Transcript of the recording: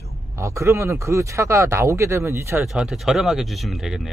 아, 그러면은 그 차가 나오게 되면 이 차를 저한테 저렴하게 주시면 되겠네요.